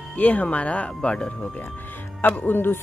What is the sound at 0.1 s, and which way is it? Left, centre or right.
Speech, left.